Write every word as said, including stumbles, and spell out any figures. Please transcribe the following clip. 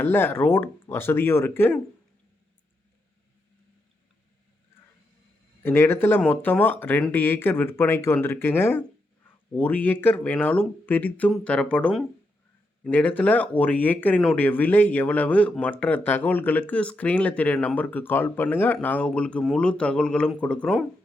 நல்ல ரோடு வசதியும் இருக்குது. இந்த இடத்துல மொத்தமாக ரெண்டு ஏக்கர் விற்பனைக்கு வந்திருக்குங்க. ஒரு ஏக்கர் வேணாலும் பிரித்தும் தரப்படும். இந்த இடத்துல ஒரு ஏக்கரினுடைய விலை எவ்வளவு, மற்ற தகவல்களுக்கு ஸ்க்ரீனில் தெரிய நம்பருக்கு கால் பண்ணுங்கள். நாங்கள் உங்களுக்கு முழு தகவல்களும் கொடுக்குறோம்.